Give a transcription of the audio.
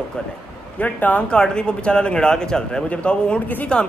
Local है। यार टांग काट दी, वो बेचारा लंगड़ा के चल रहा है। मुझे बताओ वो ऊँट किसी काम।